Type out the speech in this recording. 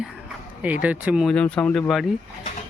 এইটা হচ্ছে মৌজাম সাউন্ডের বাড়ি।